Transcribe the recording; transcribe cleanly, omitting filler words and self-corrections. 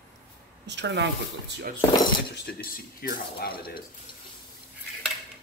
Let's turn it on quickly. See, I just interested to hear how loud it is.